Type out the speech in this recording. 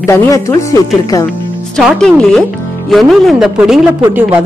தனியாத்தூள் சேர்த்திருக்கேன். ஸ்டார்டிங்லயே எண்ணெயில இந்த பொடிங்களை போட்டு.